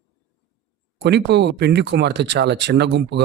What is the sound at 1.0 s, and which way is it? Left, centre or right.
Speech, right.